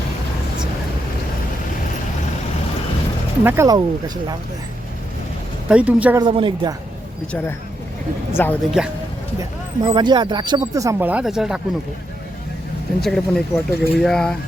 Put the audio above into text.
नका लावू, कशाला लावताय ताई? तुमच्याकडचा पण एक द्या बिचाऱ्या. जाऊ दे, घ्या द्या. मग माझी द्राक्ष फक्त सांभाळा, त्याच्यावर टाकू नको. त्यांच्याकडे पण एक वाटो घेऊया.